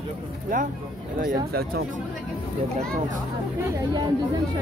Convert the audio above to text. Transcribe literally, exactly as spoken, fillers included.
Là? Là, il y a de la tente. Il y a de la tente. Après, il y a un deuxième.